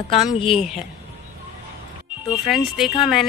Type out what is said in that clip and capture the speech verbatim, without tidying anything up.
काम ये है। तो फ्रेंड्स देखा मैंने।